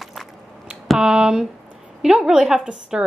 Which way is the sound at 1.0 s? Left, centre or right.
Centre.